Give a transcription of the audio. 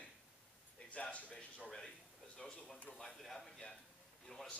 Exacerbations already, because those are the ones who are likely to have them again. You don't want to